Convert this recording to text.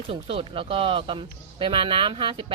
สูงสุด แล้วก็ปริมาณน้ำ